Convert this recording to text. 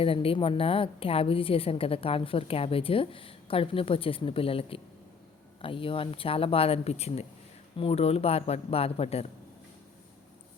లేదండి, మొన్న క్యాబేజీ చేశాను కదా, కార్న్ఫ్లోర్ క్యాబేజ్, కడుపు నొప్పి వచ్చేసింది పిల్లలకి. అయ్యో అని చాలా బాధ అనిపించింది. 3 రోజులు బాధపడ్డారు.